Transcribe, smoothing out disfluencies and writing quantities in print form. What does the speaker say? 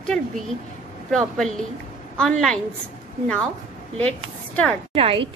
B properly on lines. Now let's start. Write.